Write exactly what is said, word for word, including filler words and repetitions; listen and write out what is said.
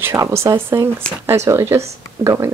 Travel size things. I was really just going